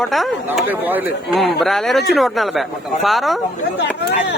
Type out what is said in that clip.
Broiler వచ్చి 140. Form?